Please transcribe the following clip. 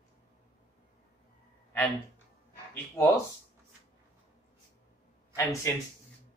And equals, and since